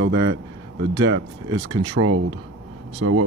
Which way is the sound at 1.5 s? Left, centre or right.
Centre.